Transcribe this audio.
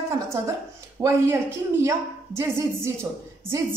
كنعتذر، وهي الكمية ديال زيت الزيتون. زيت.